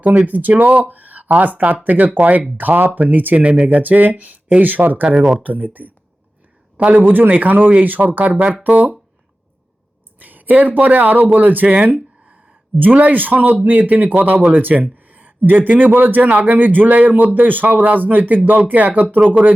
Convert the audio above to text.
অর্থনীতি ছিল, আজ তার থেকে কয়েক ধাপ নিচে নেমে গেছে এই সরকারের অর্থনীতি। তাহলে বুঝুন, এখানেও এই সরকার ব্যর্থ। এরপরে আরও বলেছেন, জুলাই সনদ নিয়ে তিনি কথা বলেছেন, যে তিনি বলেছেন আগামী জুলাইয়ের মধ্যে সব রাজনৈতিক দলকে একত্র করে।